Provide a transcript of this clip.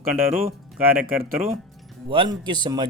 ಮುಖಂಡರು, ಕಾರ್ಯಕರ್ತರು, ವಾಲ್ಮೀಕಿ ಸಮಾಜ.